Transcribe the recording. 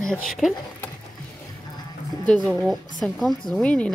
هاد الشكل 2.50 زوينين.